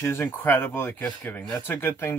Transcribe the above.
She's incredible at gift giving. That's a good thing.